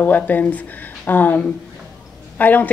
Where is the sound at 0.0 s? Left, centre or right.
Left.